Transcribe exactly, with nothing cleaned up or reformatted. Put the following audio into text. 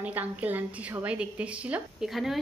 অনেক uncle aunty সবাই দেখতে এসেছিল। এখানেও।